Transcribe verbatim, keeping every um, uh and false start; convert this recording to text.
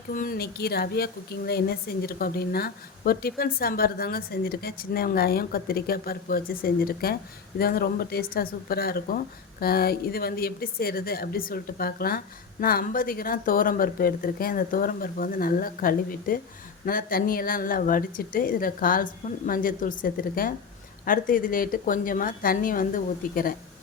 இன்றைக்கி ராபியா குக்கிங்கில் என்ன செஞ்சுருக்கோம் அப்படின்னா, ஒரு டிஃபன் சாம்பார் தாங்க செஞ்சுருக்கேன். சின்ன வெங்காயம், கத்திரிக்காய், பருப்பு வச்சு செஞ்சுருக்கேன். இது வந்து ரொம்ப டேஸ்ட்டாக சூப்பராக இருக்கும். இது வந்து எப்படி செய்கிறது அப்படின்னு சொல்லிட்டு பார்க்கலாம். நான் ஐம்பது கிராம் துவரம் பருப்பு எடுத்திருக்கேன். அந்த துவரம் பருப்பு வந்து நல்லா கழுவிட்டு நல்லா தண்ணியெல்லாம் நல்லா வடிச்சிட்டு இதில் கால் ஸ்பூன் மஞ்சள்தூள் சேர்த்துருக்கேன். அடுத்து இதிலேட்டு கொஞ்சமாக தண்ணி வந்து ஊற்றிக்கிறேன்.